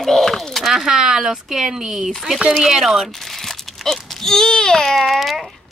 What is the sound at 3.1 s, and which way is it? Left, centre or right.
Baby cry, centre.